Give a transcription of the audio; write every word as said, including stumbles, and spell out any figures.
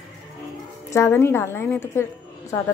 ज़्यादा नहीं डालना है, नहीं तो फिर ज़्यादा।